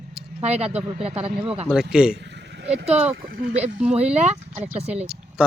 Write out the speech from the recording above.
বাড়িটা দখল করে তারা নেবো গা। মানে কে? এই তো মহিলা আর একটা ছেলে।